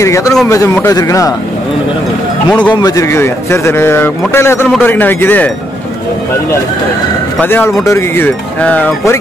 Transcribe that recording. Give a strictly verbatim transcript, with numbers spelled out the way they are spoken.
இதுக்கு எத்தனை கொம்பு வச்சு முட்டை வச்சிருக்குண்ணா? மூணு கொம்பு வச்சிருக்குதுங்க. சரி சரி. முட்டையில எத்தனை முட்டை வரைக்கும் வைக்குது? பதினாலு முட்டை வரைக்கும் விற்கிது. பொறி.